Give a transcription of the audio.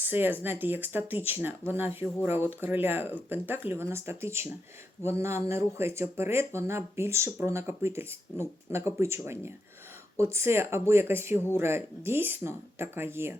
Це, знаєте, як статична, вона фігура от короля Пентаклів, вона статична, вона не рухається вперед, вона більше про ну, накопичування. Оце або якась фігура дійсно така є,